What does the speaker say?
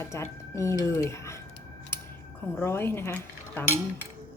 จัดนี่เลยค่ะ ของร้อยนะคะตำ